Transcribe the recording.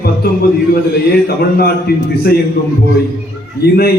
19-20 தமிழ்நாட்டின் திசையெங்கும் போய் இன